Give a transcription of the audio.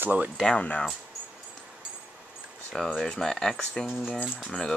Slow it down now. So there's my X thing again. I'm gonna go.